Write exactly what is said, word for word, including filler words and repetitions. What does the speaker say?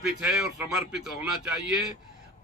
है और समर्पित होना चाहिए।